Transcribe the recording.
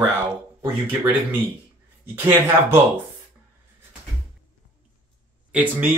Brow, or you get rid of me. You can't have both. It's me.